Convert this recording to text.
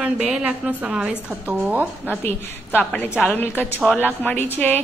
2 લાખનો સમાવેશ થતો નથી. તો આપણને ચાલુ મિલકત 6 લાખ મળી છે.